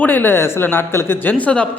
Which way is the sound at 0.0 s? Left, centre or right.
Left.